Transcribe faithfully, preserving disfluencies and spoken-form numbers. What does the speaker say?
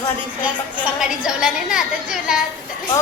सकाळी जेवला नाही ना, आता जेवला.